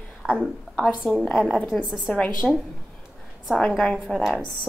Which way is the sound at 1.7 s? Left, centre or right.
Centre.